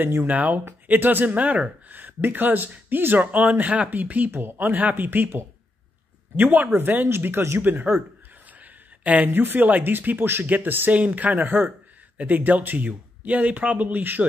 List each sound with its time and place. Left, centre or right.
0.0 s speech: right
8.5 s a sound: right
9.3 s speech: right